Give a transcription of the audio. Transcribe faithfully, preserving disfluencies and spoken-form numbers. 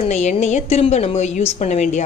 பண்ண எண்ணெயை திரும்ப நம்ம யூஸ் பண்ண வேண்டிய.